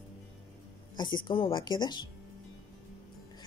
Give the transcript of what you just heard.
Así es como va a quedar.